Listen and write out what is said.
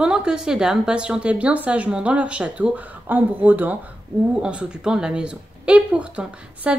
Pendant que ces dames patientaient bien sagement dans leur château, en brodant ou en s'occupant de la maison. Et pourtant, sa